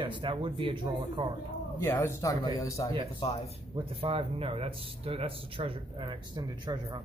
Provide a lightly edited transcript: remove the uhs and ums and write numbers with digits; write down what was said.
Yes, that would be a draw a card. Yeah, I was just talking about the other side with the 5. With the 5, no, that's the treasure, extended treasure hunt.